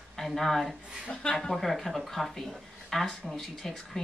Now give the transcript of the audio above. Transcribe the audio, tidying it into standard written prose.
I nod. I pour her a cup of coffee, asking if she takes cream.